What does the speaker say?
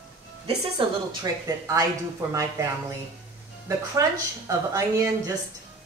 This is a little trick that I do for my family. The crunch of onion just